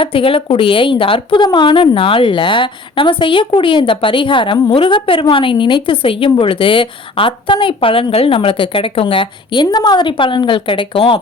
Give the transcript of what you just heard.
திகழக்கூடிய இந்த அற்புதமான நாளில் நம்ம செய்யக்கூடிய இந்த பரிகாரம் முருகப்பெருமானை நினைத்து செய்யும் பொழுது அத்தனை பலன்கள் நம்மளுக்கு கிடைக்குங்க. எந்த மாதிரி பலன்கள் கிடைக்கும்?